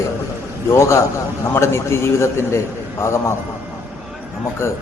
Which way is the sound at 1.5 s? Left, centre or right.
Left.